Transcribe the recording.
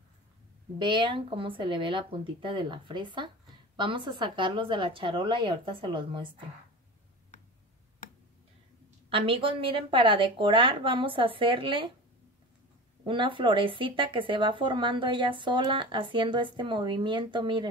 Vean cómo se le ve la puntita de la fresa. Vamos a sacarlos de la charola y ahorita se los muestro. Amigos, miren, para decorar vamos a hacerle una florecita que se va formando ella sola haciendo este movimiento, miren.